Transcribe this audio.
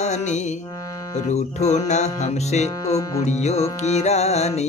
रूठो ना हमसे ओ गुड़ियों की रानी।